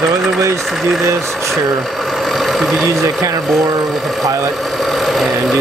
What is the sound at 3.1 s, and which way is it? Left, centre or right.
Speech, right.